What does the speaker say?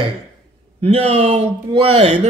No way.